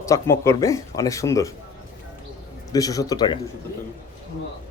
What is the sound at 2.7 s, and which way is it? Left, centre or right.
Speech, centre.